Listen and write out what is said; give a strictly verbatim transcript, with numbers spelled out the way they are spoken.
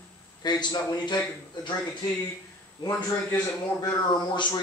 Okay, it's not when you take a, a drink of tea, one drink isn't more bitter or more sweet.